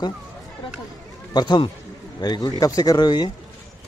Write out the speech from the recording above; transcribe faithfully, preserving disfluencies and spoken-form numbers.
प्रथम, very good. कब से कर रहे हो ये?